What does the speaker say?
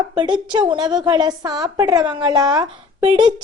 பிடிச்ச உணவுகளை சாப்பிட்றவங்களா, பிடிச்ச